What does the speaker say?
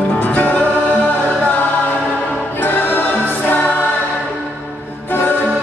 Goodbye, blue sky.